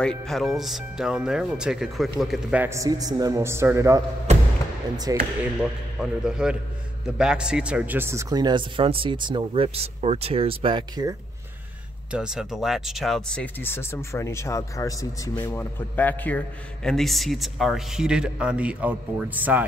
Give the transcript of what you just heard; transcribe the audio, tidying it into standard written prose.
Right pedals down there. We'll take a quick look at the back seats and then we'll start it up and take a look under the hood. The back seats are just as clean as the front seats, no rips or tears back here. Does have the latch child safety system for any child car seats you may want to put back here, and these seats are heated on the outboard side.